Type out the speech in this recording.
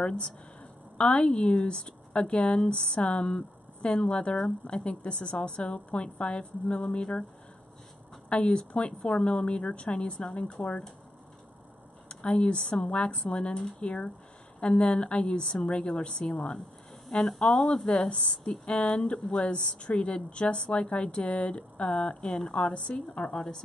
I used, again, some thin leather. I think this is also 0.5 millimeter. I used 0.4 millimeter Chinese knotting cord. I used some wax linen here, and then I used some regular Ceylon. And all of this, the end was treated just like I did in Odyssey, our Odyssey.